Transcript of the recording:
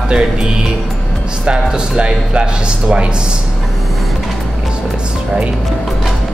After the status light flashes twice. Okay, so let's try.